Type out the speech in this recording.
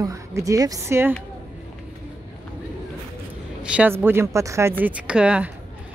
Где все? Сейчас будем подходить к